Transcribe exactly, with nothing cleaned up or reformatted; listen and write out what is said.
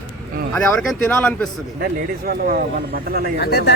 అది ఎవరికైనా తినాలనిపిస్తుంది. అంటే లేడీస్ వాళ్ళ వాళ్ళ బట్టలు అలా.